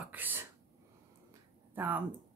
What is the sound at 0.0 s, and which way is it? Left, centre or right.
Speech, centre.